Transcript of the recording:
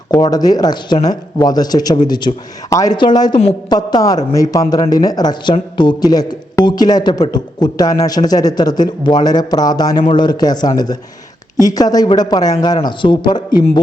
കോടതി റക്സ്റ്റണ് വധശിക്ഷ വിധിച്ചു. 1936 മെയ് 12-ന് റക്സ്റ്റൺ തൂക്കിലേറ്റപ്പെട്ടു. കുറ്റാന്വേഷണ ചരിത്രത്തിൽ വളരെ പ്രാധാന്യമുള്ള ഒരു കേസാണിത്. ഈ കഥ ഇവിടെ പറയാൻ കാരണം സൂപ്പർ.